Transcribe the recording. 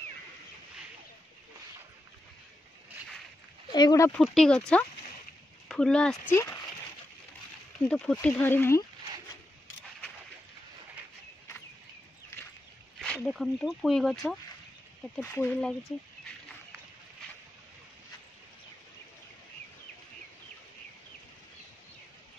ଏଗୁଡ଼ା ଫୁଟି ଗଛ, ଫୁଲ ଆସିଛି କିନ୍ତୁ ଫୁଟି ଧରିନାହିଁ। ଦେଖନ୍ତୁ ପୋଇ ଗଛ, କେତେ ପୋଇ ଲାଗିଛି।